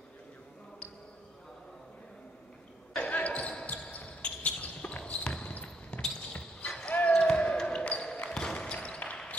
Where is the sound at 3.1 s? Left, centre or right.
Left.